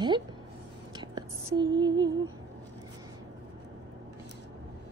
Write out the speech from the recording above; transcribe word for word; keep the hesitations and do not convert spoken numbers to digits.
Okay, let's see.